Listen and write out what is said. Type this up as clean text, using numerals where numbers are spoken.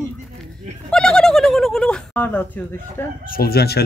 Gulu gulu gulu gulu gulu. Atıyordu işte. Solucan.